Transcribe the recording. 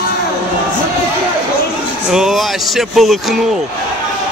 Вообще полыхнул.